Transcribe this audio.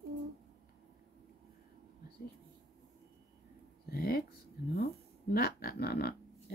Weiß ich nicht. 6, genau. Na, na, na, na.